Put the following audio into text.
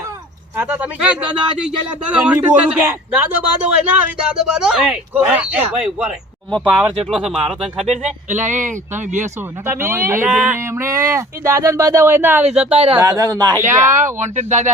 આ તો તમે એ દાદા આજે ગયા દાદા. નહીં બોલું કે? દાદો બાદો હોય ના આવી, દાદો બાદો. એ ખોવાઈ ગયા. ભાઈ, ઉભો રે. પાવર કેટલો છે મારો તને ખબર છે? એટલે એ તમે બેસો, નકર તમારી બે બેને એમણે એ દાદા ને બાદા હોય ના આવી, જતા રહ્યા. દાદા તો નાહી ગયા. વોન્ટેડ દાદા.